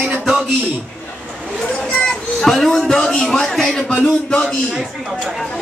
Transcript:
Kind of doggy? Balloon doggy. What kind of balloon doggy?